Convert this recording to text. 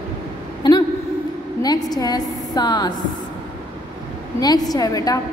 है ना। नेक्स्ट है सांस। नेक्स्ट है बेटा।